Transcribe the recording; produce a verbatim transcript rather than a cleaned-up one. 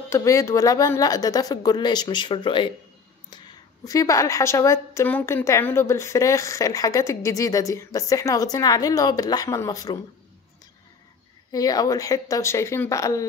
بيض ولبن، لا ده ده في الجلاش مش في الرقاق. وفي بقى الحشوات ممكن تعمله بالفراخ، الحاجات الجديدة دي، بس إحنا واخدين عليه اللي هو باللحمة المفرومة. هي أول حتة، وشايفين بقى.